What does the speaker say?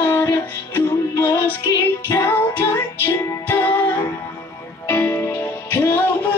Padaku meski kau tak cinta. Kau.